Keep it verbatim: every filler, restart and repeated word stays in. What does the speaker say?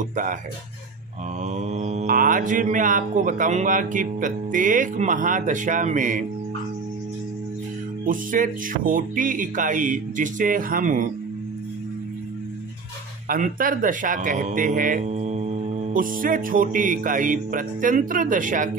होता है। आज मैं आपको बताऊंगा कि प्रत्येक महादशा में उससे छोटी इकाई जिसे हम अंतर्दशा कहते हैं, उससे छोटी इकाई प्रत्यंतर दशा।